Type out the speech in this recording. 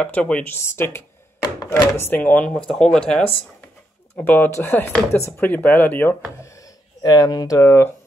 Adapter where you just stick this thing on with the hole it has. But I think that's a pretty bad idea. And